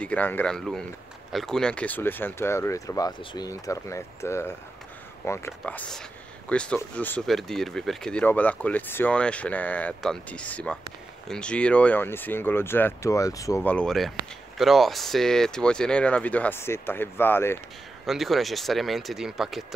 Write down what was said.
Di gran gran lunga. Alcune anche sulle 100 euro le trovate su internet o anche passa. Questo giusto per dirvi, perché di roba da collezione ce n'è tantissima in giro e ogni singolo oggetto ha il suo valore. Però se ti vuoi tenere una videocassetta che vale, non dico necessariamente di impacchettare.